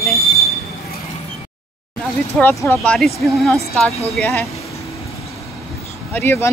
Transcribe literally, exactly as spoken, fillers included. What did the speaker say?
अभी थोड़ा थोड़ा बारिश भी होना स्टार्ट हो गया है और ये बंद।